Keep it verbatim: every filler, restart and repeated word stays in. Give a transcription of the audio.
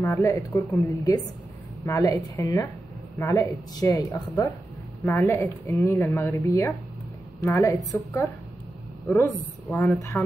معلقة كركم للجسم، معلقة حنة، معلقة شاي أخضر، معلقة النيلة المغربية، معلقة سكر، رز وهنطحنه.